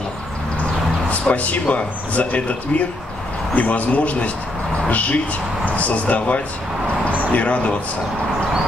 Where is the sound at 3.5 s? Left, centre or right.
Left.